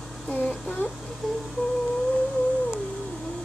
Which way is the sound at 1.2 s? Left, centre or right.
Centre.